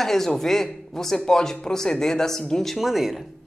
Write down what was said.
Para resolver, você pode proceder da seguinte maneira.